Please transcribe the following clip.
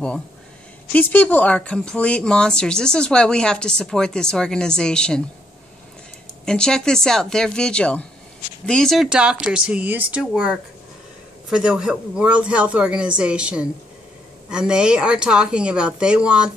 These people are complete monsters. This is why we have to support this organization. And check this out, their vigil. These are doctors who used to work for the World Health Organization. And they are talking about they want